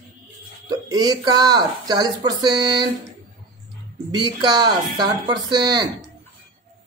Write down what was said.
तो ए का 40%, बी का 60%।